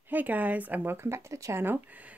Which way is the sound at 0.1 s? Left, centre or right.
Right.